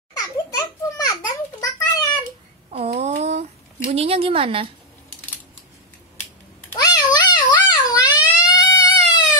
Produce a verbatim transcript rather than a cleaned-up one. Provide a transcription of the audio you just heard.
Tapi teh pemadam kebakaran. Oh, bunyinya gimana? Wah, wah, wah, wah.